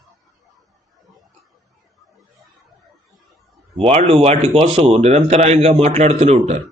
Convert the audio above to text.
వాళ్ళు వాటి కోసం నిరంతరాయంగా మాట్లాడుతూనే ఉంటారు.